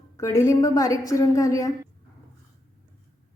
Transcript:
कढीलिंब बारीक चिरून घालूया.